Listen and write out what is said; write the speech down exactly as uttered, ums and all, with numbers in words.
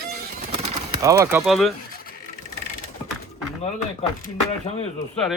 Hava kapalı. Bunları da kaç gündür açamıyoruz dostlar.